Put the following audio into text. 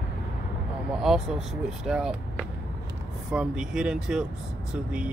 I also switched out from the hidden tips to the